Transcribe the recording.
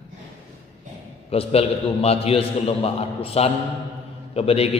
Gospel katkum u Mathaios ka lynnong ba 25, kaba dei ka